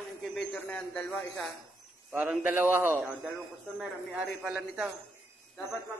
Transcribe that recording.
Incubator na yan, dalawa, isa. Parang dalawa ho. Oh, dalawang customer, ang may-ari pala nito. Dapat.